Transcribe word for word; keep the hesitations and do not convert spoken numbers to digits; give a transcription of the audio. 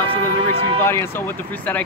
So the lyrics be body and soul with the fruits that I.